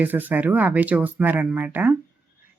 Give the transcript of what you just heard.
చేసేసారు. అవే చూస్తున్నారనమాట.